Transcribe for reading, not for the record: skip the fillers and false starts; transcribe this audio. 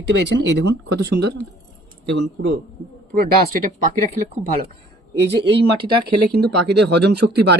দেখতে পেয়েছেন, এই দেখুন কত সুন্দর, দেখুন পুরো পুরো ডাস্ট। এটা পাখিরা খেলে খুব ভালো। এই যে এই মাটিটা খেলে কিন্তু পাখিদের হজম শক্তি বাড়ে।